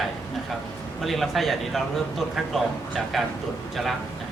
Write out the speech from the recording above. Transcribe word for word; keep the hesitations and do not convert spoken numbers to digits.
นะครับมะเร็งลำไส้ใหญ่นี้เราเริ่มต้นคัดกรองจากการตรวจอุจจาระนะ